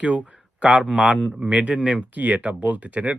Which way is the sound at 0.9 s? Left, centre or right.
Right.